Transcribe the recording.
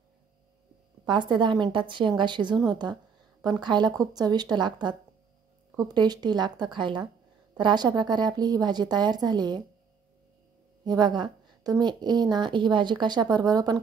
5 ते 10 मिनिटात शेंगा शिजून होतं, पण खायला खूप चविष्ट लागतात, खूप टेस्टी लागतं खायला. तर अशा प्रकारे आपली ही भाजी तयार झाली आहे. हे बघा, तुम्ही ना ही भाजी कशाबरोबर पण.